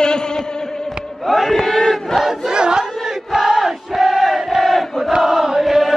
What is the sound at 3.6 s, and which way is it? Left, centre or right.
Crowd, centre.